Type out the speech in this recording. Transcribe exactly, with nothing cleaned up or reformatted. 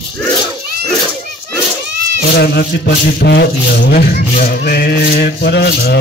Parana chipa chipa yawe yawe parana.